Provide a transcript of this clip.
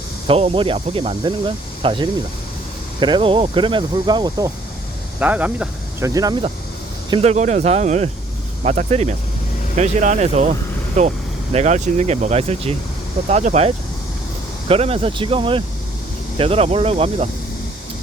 더 머리 아프게 만드는 건 사실입니다. 그래도 그럼에도 불구하고 또 나아갑니다. 전진합니다. 힘들고 어려운 상황을 맞닥뜨리면서 현실 안에서 또 내가 할 수 있는 게 뭐가 있을지 또 따져봐야죠. 그러면서 지금을 되돌아보려고 합니다.